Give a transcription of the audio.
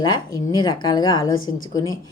ఇలా ఇన్ని రకాలుగా ఆలోచించుకుని.